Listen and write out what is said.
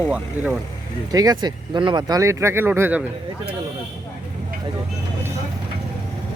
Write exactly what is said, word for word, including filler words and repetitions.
One. Zero one. ঠিক আছে, ধন্যবাদ। তাহলে এই ট্রাকে লোড হয়ে যাবে। এই।